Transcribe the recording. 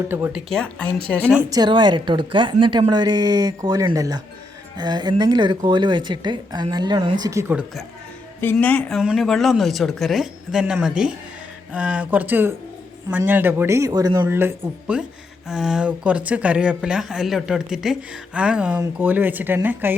ഇട്ട് പൊട്ടിക്കുക. അതിന് ശേഷം ഇനി ചെറുപയറിട്ട് കൊടുക്കുക. എന്നിട്ട് നമ്മളൊരു കോലുണ്ടല്ലോ, എന്തെങ്കിലും ഒരു കോല് വെച്ചിട്ട് നല്ലോണം ഒന്ന് ചിക്കി കൊടുക്കുക. പിന്നെ മുന്നേ വെള്ളമൊന്നും ഒഴിച്ച് കൊടുക്കരുത്, ഇതന്നെ മതി. കുറച്ച് മഞ്ഞളുടെ പൊടി, ഒരു നുള്ള് ഉപ്പ്, കുറച്ച് കറിവേപ്പില എല്ലാം ഇട്ട് കൊടുത്തിട്ട് ആ കോല് വെച്ചിട്ട് തന്നെ കൈ.